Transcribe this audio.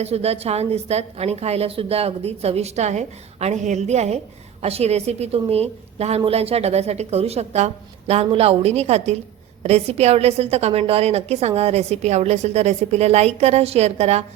सुद्धा छान दिसतात आणि खायला सुद्धा अगदी चविष्ट आहे आणि हेल्दी आहे. अशी रेसिपी तुम्ही लहान मुलांच्या डब्यासाठी करू शकता. लहान मुलं आवडीने खातील. रेसिपी आवडली असेल तर कमेंटद्वारे नक्की सांगा. रेसिपी आवडली असेल तर रेसिपीला लाईक करा, शेअर करा.